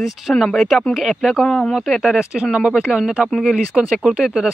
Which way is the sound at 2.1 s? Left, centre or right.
Centre.